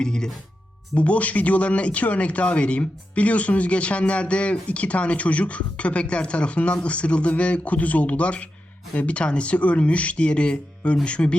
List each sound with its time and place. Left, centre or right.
0.0 s speech: centre
0.9 s speech: left